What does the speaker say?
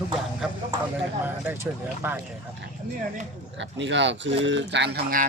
ทุกอย่างครับก็เลยมาได้ช่วยเหลือป้าแกครับ ครับนี่ก็คือการทำงาน